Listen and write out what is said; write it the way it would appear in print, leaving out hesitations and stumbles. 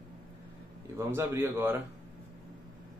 E vamos abrir agora.